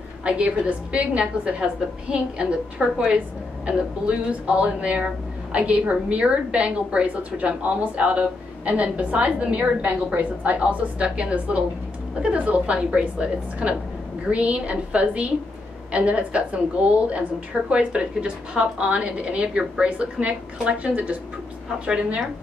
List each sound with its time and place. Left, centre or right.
0.2 s speech: right